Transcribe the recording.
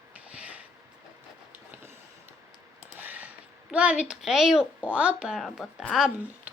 Ну, а відкрию опера, бо там.